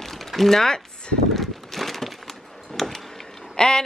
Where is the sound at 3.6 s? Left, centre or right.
Left.